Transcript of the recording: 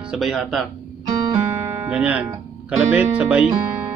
Sabay hatak. Ganyan. Kalabit, sabay.